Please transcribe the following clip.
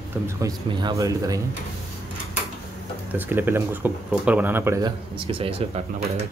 तो हम इसको इसमें यहाँ वेल्ड करेंगे। तो इसके लिए पहले हमको उसको प्रॉपर बनाना पड़ेगा, इसके साइज़ का काटना पड़ेगा।